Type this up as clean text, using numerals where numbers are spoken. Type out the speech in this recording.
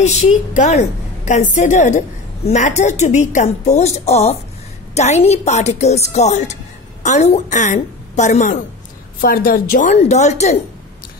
Maharishi Kanad considered matter to be composed of tiny particles called Anu and Parmanu. Further, John Dalton.